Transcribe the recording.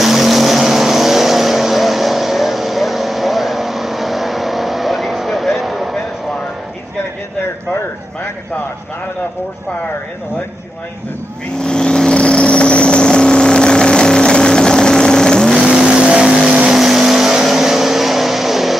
But he's still heading to the finish line. He's going to get there first. McIntosh, not enough horsepower in the Legacy lane to beat.